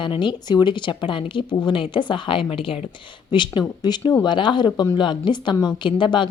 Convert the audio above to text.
శివుడికి చెప్పడానికి పువ్వునైతే సహాయం అడిగాడు. విష్ణువు వరాహ రూపంలో అగ్నిస్తంభం కింద భాగం.